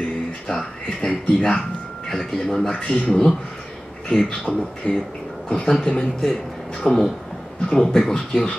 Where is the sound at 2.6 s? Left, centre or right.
Centre.